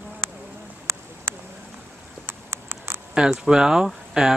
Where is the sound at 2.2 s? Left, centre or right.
Right.